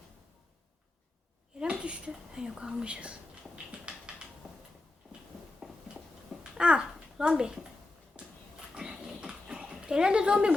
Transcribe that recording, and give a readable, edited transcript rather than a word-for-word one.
Yere mi düştü? Ha, yok, almışız. Ah, zombi. Genelde zombi.